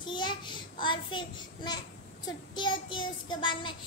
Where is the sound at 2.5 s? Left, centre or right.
Centre.